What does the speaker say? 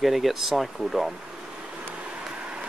Gonna get cycled on.